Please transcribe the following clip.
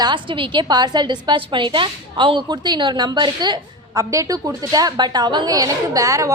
Last வீக்கே parcel dispatch பண்ணிட்டேன். அவங்க கொடுத்து இன்னொரு நம்பருக்கு அப்டேட்டும் கொடுத்துட்டேன். பட் அவங்க எனக்கு வேறு.